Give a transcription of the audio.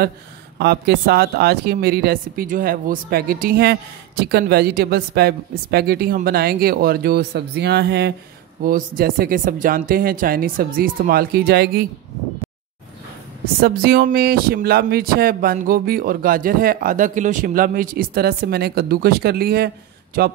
आपके साथ आज की मेरी रेसिपी जो है वो स्पैगेटी है। Chicken vegetable spaghetti हम बनाएंगे और जो सब्जियां हैं वो जैसे कि सब जानते हैं चाइनीज़ सब्ज़ी इस्तेमाल की जाएगी। सब्जियों में शिमला मिर्च है, बंद गोभी और गाजर है। आधा किलो शिमला मिर्च इस तरह से मैंने कद्दूकश कर ली है, चॉप।